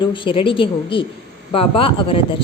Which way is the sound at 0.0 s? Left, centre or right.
Centre.